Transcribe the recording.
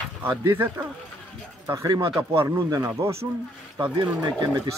Αντίθετα, τα χρήματα που αρνούνται να δώσουν, τα δίνουν και με τις